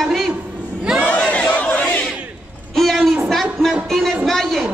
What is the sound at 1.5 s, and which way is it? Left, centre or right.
Crowd, left.